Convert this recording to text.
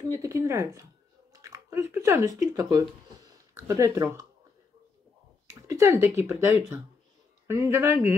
Мне такие нравятся. Специальный стиль такой, ретро. Специально такие продаются. Они дорогие.